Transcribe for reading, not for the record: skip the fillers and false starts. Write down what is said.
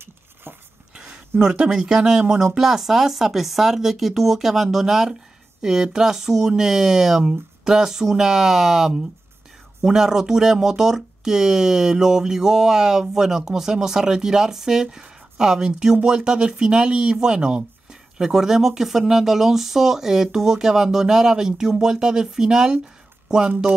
Norteamericana de monoplazas, a pesar de que tuvo que abandonar tras una rotura de motor que lo obligó a, bueno, como sabemos, a retirarse a 21 vueltas del final. Y bueno, recordemos que Fernando Alonso tuvo que abandonar a 21 vueltas del final cuando